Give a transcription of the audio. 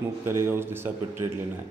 Move करेगा उस दिशा पर ट्रेड लेना है।